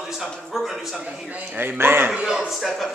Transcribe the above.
Do something. We're going to do something here. Amen. We're going to be willing to step up.